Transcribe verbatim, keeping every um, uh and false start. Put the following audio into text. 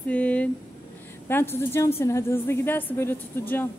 Ben tutacağım seni. Hadi hızlı giderse böyle tutacağım.